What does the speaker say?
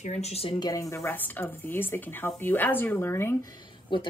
If you're interested in getting the rest of these, they can help you as you're learning with the